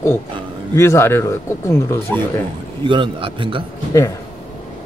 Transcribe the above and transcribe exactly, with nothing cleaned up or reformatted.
꾹. 위에서 아래로 꾹꾹 눌러주세요. 예. 이거는 앞인가? 예.